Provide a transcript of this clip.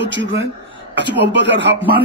Children. Atiku Abubakar have married.